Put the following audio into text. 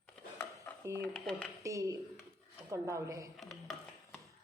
ഈ പൊട്ടി ഒക്കെ ഉണ്ടാവില്ലേ?